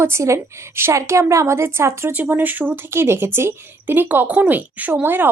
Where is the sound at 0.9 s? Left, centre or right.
Right.